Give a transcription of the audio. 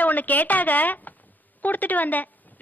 ஒண்ணு கேட்டாக கொடுத்துட்டு வந்தேன்.